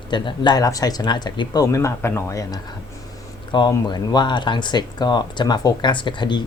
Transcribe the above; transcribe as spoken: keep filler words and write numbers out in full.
จะได้รับชัยชนะจาก Ripple ไม่มากก็น้อยนะครับ ก็เหมือนว่าทาง SEC ก็จะมาโฟกัสกับคดี